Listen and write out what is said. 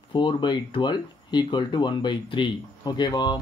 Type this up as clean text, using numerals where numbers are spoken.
4 by 12 equal to 1 by 3. ஓகேவா?